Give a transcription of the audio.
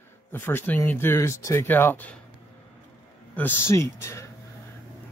The first thing you do is take out the seat.